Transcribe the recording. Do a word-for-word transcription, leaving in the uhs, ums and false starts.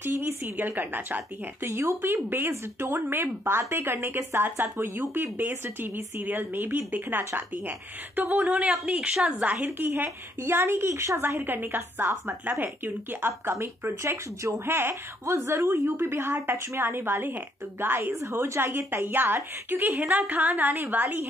TV serial करना चाहती हैं। तो UP based tone में बातें करने के साथ साथ वो UP based TV serial में भी दिखना चाहती हैं। तो वो उन्होंने अपनी इच्छा जाहिर की है, यानी कि इच्छा जाहिर करने का साफ मतलब है कि उनके अपकमिंग प्रोजेक्ट जो हैं वो जरूर यूपी बिहार टच में आने वाले हैं। तो गाइज हो जाइए तैयार, क्योंकि हिना खान आने वाली।